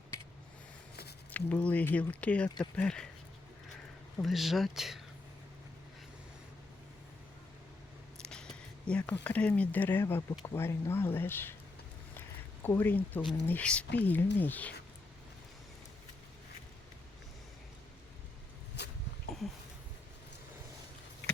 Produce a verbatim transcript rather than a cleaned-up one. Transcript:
Були гілки, а тепер лежать як окремі дерева буквально, але ж корінь то у них спільний.